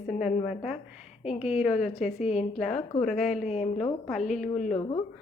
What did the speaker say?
అనమాట. ఇంక ఈరోజు వచ్చేసి ఇంట్లో కూరగాయలు ఏం లేవు, పల్లీలు లేవు.